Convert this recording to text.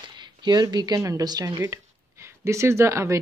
Here we can understand it. This is the